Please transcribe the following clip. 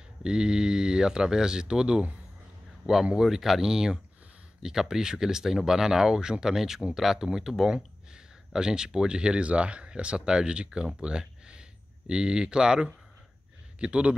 E através de todo o amor e carinho e capricho que eles têm no bananal, juntamente com um trato muito bom, a gente pôde realizar essa tarde de campo, né? E claro que todo